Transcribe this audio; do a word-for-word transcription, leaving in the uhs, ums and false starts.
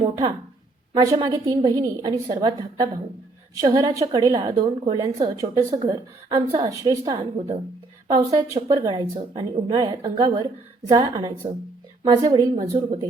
मोठा. माझ्या मागे तीन बहिणी आणि सर्वात धाकटा भाऊ. शहराच्या कडेला दोन खोल्यांचं छोटंसं घर आमचं आश्रयस्थान होतं. पावसाळ्यात छप्पर गळायचं आणि उन्हाळ्यात अंगावर जाळ आणायचं. माझे वडील मजूर होते.